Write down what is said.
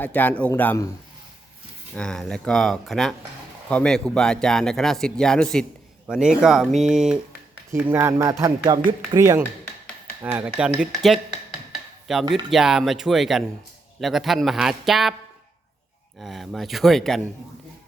อาจารย์องค์ดำ และก็คณะพ่อแม่ครูบาอาจารย์และคณะศิษยานุศิษย์วันนี้ก็มีทีมงานมาท่านจอมยุทธเกรียง กับจอมยุทธเจ๊ก จอมยุทธยามาช่วยกัน แล้วก็ท่านมหาจ้าบ มาช่วยกัน